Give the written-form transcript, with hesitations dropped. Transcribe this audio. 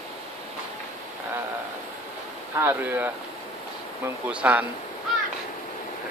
ท่าเรือ เมืองปูซาน